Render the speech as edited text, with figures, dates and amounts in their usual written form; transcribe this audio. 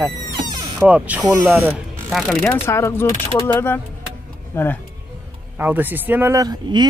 Xo'p, chexollari taqilgan, sariq zo'r chexollardan. Mana audio sistemalar.